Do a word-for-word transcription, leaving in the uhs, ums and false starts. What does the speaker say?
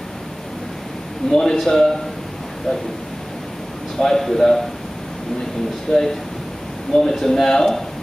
Monitor, if I can type without making a mistake, monitor now.